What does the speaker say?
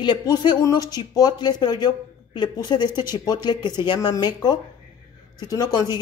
Y le puse unos chipotles, pero yo le puse de este chipotle que se llama meco. Si tú no consigues